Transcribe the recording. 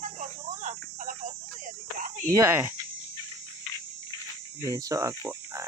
Iya eh. Besok aku.